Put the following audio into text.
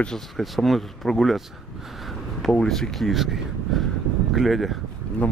Так сказать, со мной тут прогуляться по улице Киевской, глядя на